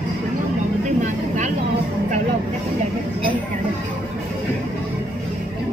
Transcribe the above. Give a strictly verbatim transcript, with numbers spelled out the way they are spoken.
Nó mà mà cá lo còn tàu lo chắc cũng giờ chắc cũng.